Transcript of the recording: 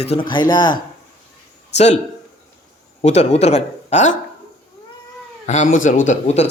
देतो ना खायला. चल उतर उतर खाली. हा हा, मग चल उतर उतर.